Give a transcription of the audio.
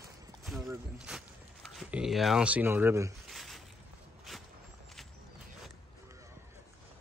No ribbon. Yeah, I don't see no ribbon.